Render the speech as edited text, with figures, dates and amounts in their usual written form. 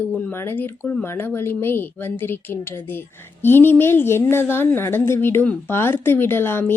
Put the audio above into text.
உன் மனதிற்குள் மன வலிமை வந்திருக்கின்றது. இனிமேல் என்னதான் நடந்துவிடும், பார்த்து விடலாமே.